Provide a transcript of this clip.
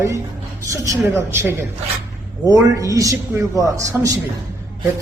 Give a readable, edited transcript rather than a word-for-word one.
수출협약 체결, 5월 29일과 30일.